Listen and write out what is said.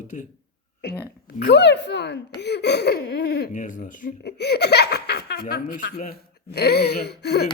Ty. Nie. Nie, Kulfon! nie znasz się. Ja myślę, że może by